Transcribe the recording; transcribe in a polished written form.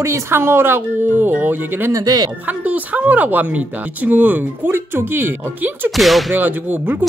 상어라고 얘기를 했는데 환도상어라고 합니다. 이 친구 꼬리 쪽이 낀쭉해요. 그래가지고 물고기